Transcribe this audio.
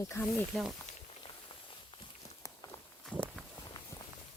คำอีกแล้ว